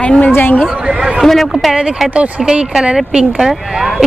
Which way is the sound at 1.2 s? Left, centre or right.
Centre.